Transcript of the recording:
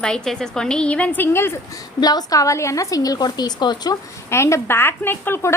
By చేసేసుకోండి. Even single blouse కావాలి అన్న సింగిల్ కూడా తీసుకోవచ్చు. అండ్ బ్యాక్ నెక్లు కూడా.